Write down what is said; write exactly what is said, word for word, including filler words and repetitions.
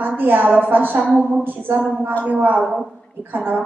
Kandi yabafasha nk'umukiza n'umwami wabo, ikanaba.